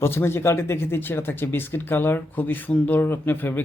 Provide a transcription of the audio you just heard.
প্রথমে যে কালারটি দেখে দিচ্ছি এটা থাকছে বিস্কিট কালার, খুবই সুন্দর আপনি ফেব্রিক।